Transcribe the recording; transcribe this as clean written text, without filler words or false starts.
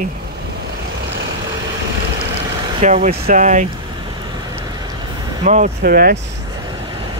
shall we say, motorist.